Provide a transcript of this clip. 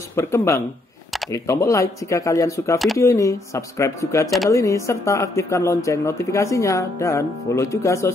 Berkembang. Klik tombol like jika kalian suka video ini, subscribe juga channel ini, serta aktifkan lonceng notifikasinya, dan follow juga sosial.